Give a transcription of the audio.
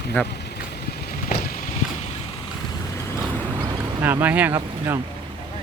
นี่ครับ น้ำมาแห้งครับพี่น้อง